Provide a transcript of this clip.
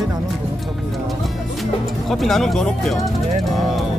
나눔 번호표입니다. 커피 나눔 번호표요. 네네. 아.